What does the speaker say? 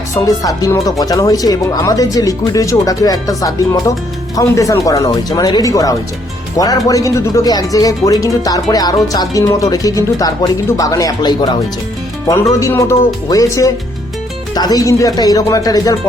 একসঙ্গে 7 দিন মতো পচানো হয়েছে এবং আমাদের যে লিকুইড রয়েছে ওটাকেও একটা 7 দিন মতো ফাউন্ডেশন করানো হয়েছে, মানে রেডি করা হয়েছে। করার পরে কিন্তু দুটোকে এক জায়গায় করে কিন্তু তারপরে আরও 4 দিন মতো রেখে কিন্তু তারপরে কিন্তু বাগানে অ্যাপ্লাই করা হয়েছে। 15 দিন মতো হয়েছে, তাতেই কিন্তু একটা এরকম একটা রেজাল্ট।